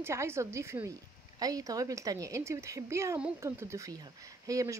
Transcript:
انت عايزه تضيفي اي توابل تانية انت بتحبيها ممكن تضيفيها، هي مش.